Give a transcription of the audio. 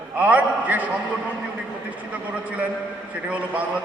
আর যে সংগঠনটি উনি প্রতিষ্ঠিত করেছিলেন সেটি হলো বাংলাদেশ।